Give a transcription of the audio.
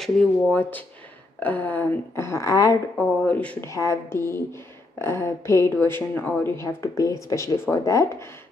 Actually watch ad, or you should have the paid version, or you have to pay especially for that.